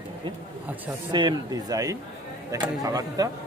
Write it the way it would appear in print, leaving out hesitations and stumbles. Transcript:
আচ্ছা, same design, দেখেন কালারটা।